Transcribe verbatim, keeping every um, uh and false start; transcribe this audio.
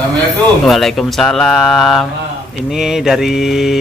Assalamualaikum. Waalaikumsalam. Ini dari